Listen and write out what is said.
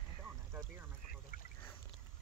I don't. I got a beer in my cup holder.